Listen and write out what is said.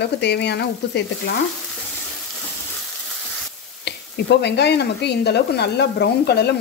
அளவுக்கு தேவையான உப்பு சேர்த்துக்கலாம். இப்போ வெங்காயம் நமக்கு இந்த அளவுக்கு நல்லா ப்ரௌன் கலரில்